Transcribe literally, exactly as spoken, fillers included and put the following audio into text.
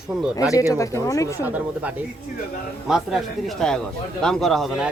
সুন্দর বাটিকের মধ্যে, অনেক সুন্দর সাদার মধ্যে বাটিক, মাত্র একশো তিরিশ টাকা গজ, দাম করা হবে না।